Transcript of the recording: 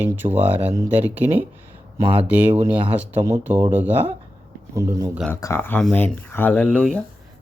వారందరికీ మా దేవుని హస్తము తోడుగా ఉండునుగాక. ఆమేన్. హల్లెలూయా.